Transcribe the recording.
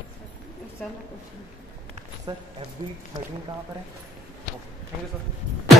Sir FB 13 कहाँ पर है? Okay, thank you sir.